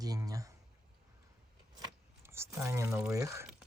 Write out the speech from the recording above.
Сидіння в стані нових.